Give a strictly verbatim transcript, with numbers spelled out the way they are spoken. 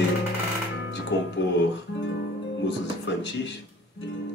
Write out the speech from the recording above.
De compor músicas infantis.